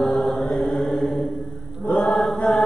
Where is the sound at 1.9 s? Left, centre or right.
Left.